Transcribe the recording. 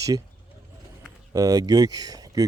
Gök.